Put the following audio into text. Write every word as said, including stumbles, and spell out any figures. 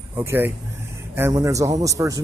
Okay? And when there's a homeless person